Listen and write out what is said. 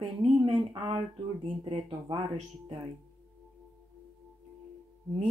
Pe nimeni altul dintre tovarășii tăi.